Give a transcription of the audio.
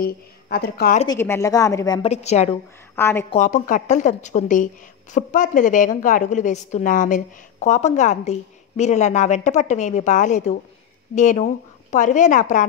అతను కారు దిగి మెల్లగా ఆమెను వెంబడించాడు. ఆమె కోపం కట్టలు తెంచుకుంది. ఫుట్పాత్ మీద వేగంగా అడుగులు వేస్తున్న ఆమె కోపంగా అంది, మీరిలా నా వెంట పట్టం ఏమీ బాలేదు. నేను పరువే నా ప్రాణం.